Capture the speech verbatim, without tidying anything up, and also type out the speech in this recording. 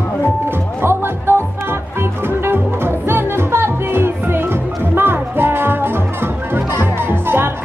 Oh, what those five feet can do, has anybody seen my gal? She's got a